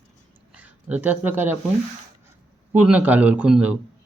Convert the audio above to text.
तर त्याचप्रकारे आपण पूर्ण काल ओळखून जाऊ.